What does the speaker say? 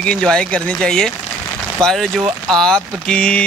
Enjoy करनी चाहिए, पर जो आपकी।